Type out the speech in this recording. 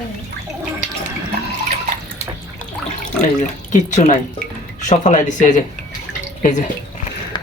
এই যে কিচ্ছু নাই, সব ফালাই দিছি। এই যে, এই যে।